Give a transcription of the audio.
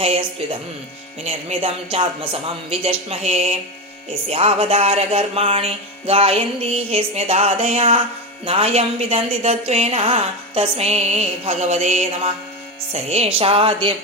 ഹയസ്ത്വിദം വിനിർമിതം ചാത്മസമം വിജഷ്മഹേ. യസ്യാവതാരകർമാണി ഗായന്തി ഹ്യസ്മ്യദാദയാ നായം വിദന്തി തത്വേന തസ്മൈ ഭഗവതേ നമഃ. സ ഏഷാദ്യ.